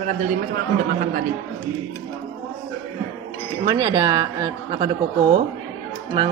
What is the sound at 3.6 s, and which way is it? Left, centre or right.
A woman's voice, centre.